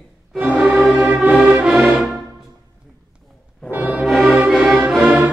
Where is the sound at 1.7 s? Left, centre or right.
Centre.